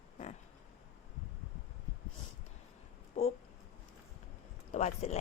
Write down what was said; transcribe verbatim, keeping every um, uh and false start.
อ่ะ ปุ๊บ ตวัดเสร็จแล้ว